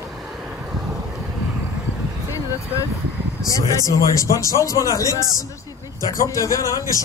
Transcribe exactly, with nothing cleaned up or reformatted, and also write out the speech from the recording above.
Zehn oder zwölf. So, jetzt nochmal gespannt. Schauen Sie mal nach links. Da kommt der Werner angeschossen.